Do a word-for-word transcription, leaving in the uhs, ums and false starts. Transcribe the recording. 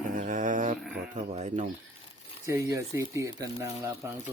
ครับ ขอถวายนม เจยสิติตันนังลาพัง